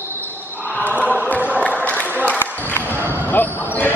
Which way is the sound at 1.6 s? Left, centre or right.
Left.